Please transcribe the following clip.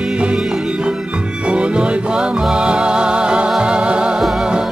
O noivo amado.